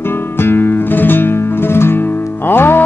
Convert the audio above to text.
(no speech)